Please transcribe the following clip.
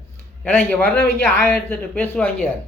ஏன்னா இங்கே வர்றவங்க 1008 பேசுவாங்க.